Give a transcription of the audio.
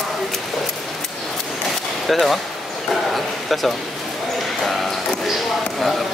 Taso? Taso?